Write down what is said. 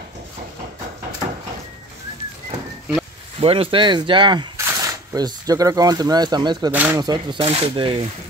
Bueno, ustedes ya, pues yo creo que vamos a terminar esta mezcla también nosotros antes de